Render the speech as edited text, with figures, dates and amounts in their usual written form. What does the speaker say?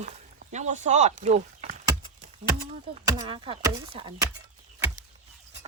ยังบ่ซอดอยู่ อ๋อโธ่ หนาคักอีหลีสะนี่